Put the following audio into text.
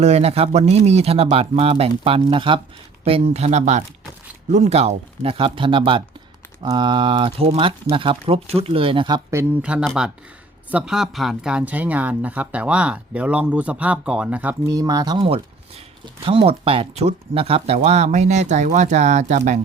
เลยนะครับ วันนี้มีธนบัตรมาแบ่งปันนะครับ เป็นธนบัตรรุ่นเก่านะครับ ธนบัตร โทมัสนะครับ ครบชุดเลยนะครับ เป็นธนบัตรสภาพผ่านการใช้งานนะครับ แต่ว่าเดี๋ยวลองดูสภาพก่อนนะครับ มีมาทั้งหมด 8 ชุดนะครับ แต่ว่าไม่แน่ใจว่าจะแบ่ง